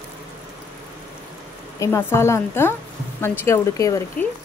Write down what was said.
ఈ మసాలా అంతా మంచిగా ఉడికే వరకు.